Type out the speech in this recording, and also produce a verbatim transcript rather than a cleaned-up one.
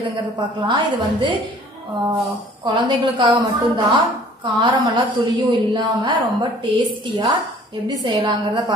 பார்க்கலாம். இது வந்து குழந்தைகளுக்காக மட்டும்தான், காரமெல்லாம் துளியும் இல்லாமல் ரொம்ப டேஸ்டியாக எப்படி செய்யலாங்கிறத.